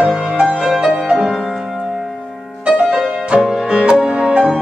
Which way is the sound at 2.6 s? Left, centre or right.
Centre.